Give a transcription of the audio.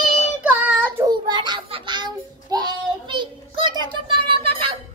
Baby.